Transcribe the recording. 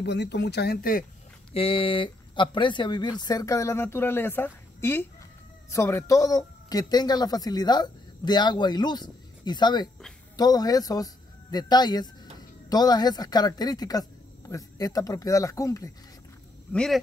Bonito, mucha gente aprecia vivir cerca de la naturaleza y sobre todo que tenga la facilidad de agua y luz. Y sabe, todos esos detalles, todas esas características, pues esta propiedad las cumple. Mire.